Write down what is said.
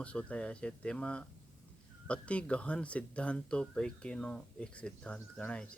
શોધાયા છે તેમાં અતિ ગહન સિદ્ધાંતો પૈકીનો એક સિદ્ધાંત ગણાય છે.